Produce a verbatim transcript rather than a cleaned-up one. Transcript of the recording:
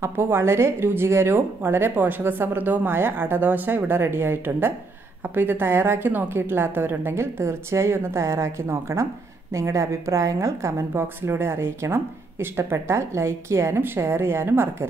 അപ്പോൾ വളരെ രുചികരവും വളരെ പോഷകസമൃദ്ധവുമായ അടദോശ ഇവിടെ റെഡിയായിട്ടുണ്ട്. അപ്പോൾ ഇത് തയ്യാറാക്കി നോക്കിയിട്ടില്ലാത്തവരുണ്ടെങ്കിൽ തീർച്ചയായും ഒന്ന് തയ്യാറാക്കി നോക്കണം. നിങ്ങളുടെ അഭിപ്രായങ്ങൾ കമൻറ്റ് ബോക്സിലൂടെ അറിയിക്കണം. ഇഷ്ടപ്പെട്ടാൽ ലൈക്ക് ചെയ്യാനും ഷെയർ ചെയ്യാനും മറക്കരുത്.